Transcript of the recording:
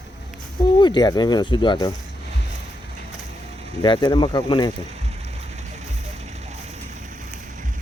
โอ้ยแดดแม่พี่น้องสุดยอดเถอะ แดดจะได้มาคักมาแน่เถอะ